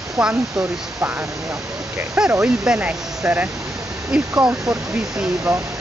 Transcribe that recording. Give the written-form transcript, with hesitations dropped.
quanto risparmio, però il benessere, il comfort visivo.